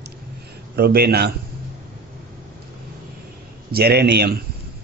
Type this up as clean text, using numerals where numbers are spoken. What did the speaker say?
Ribena, geranium.